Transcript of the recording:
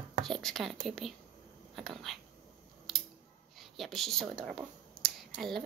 She looks kind of creepy. Not gonna lie. Yeah, but she's so adorable. I love it.